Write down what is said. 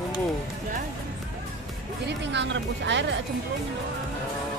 Bumbu. Jadi tinggal ngerebus air, cemplungin.